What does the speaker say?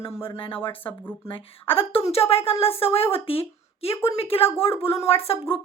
Number नाही ना WhatsApp group नाही. आता तुमच्या बायकांना सवय होती की एकूणमेकीला गोड बोलून व्हॉट्सअप ग्रुप.